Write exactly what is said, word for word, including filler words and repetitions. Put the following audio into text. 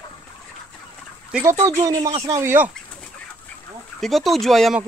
Tiga tujuh ini Mang Asnawi yo. Tiga tujuh ayam aku.